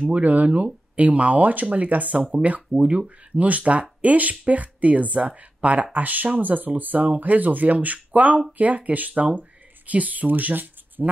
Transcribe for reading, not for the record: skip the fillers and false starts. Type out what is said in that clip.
Urano, em uma ótima ligação com Mercúrio, nos dá esperteza para acharmos a solução, resolvermos qualquer questão que surja na